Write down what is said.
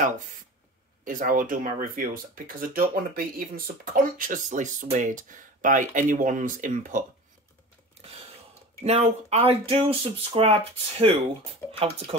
Is how I do my reviews, because I don't want to be even subconsciously swayed by anyone's input. Now, I do subscribe to How to Cook.